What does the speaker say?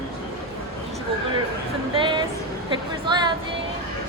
25불 off인데 100불 써야지.